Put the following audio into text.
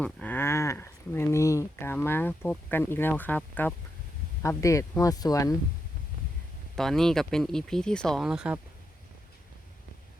มื้อนี้ก็มาพบกันอีกแล้วครับกับ อัปเดตฮั้วสวน ตอนนี้ก็เป็น EP ที่ 2 แล้วครับ